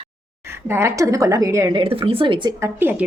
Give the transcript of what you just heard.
Direct അതിനെ കൊല്ലാൻ പേടിയായതുകൊണ്ട് എടുത്ത് ഫ്രീസർ വെച്ച് കട്ടിയാക്കി.